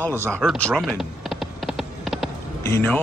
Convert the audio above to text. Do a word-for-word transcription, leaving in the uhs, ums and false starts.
I heard drumming, you know.